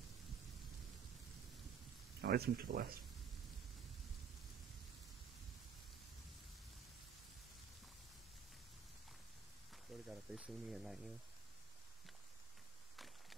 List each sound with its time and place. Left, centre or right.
2.2 s speech: right
10.0 s speech: centre
12.9 s a sound: centre